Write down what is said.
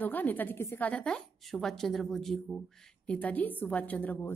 होगा नेताजी किसे कहा जाता है? सुभाष चंद्र बोस जी को, नेताजी सुभाष चंद्र बोस।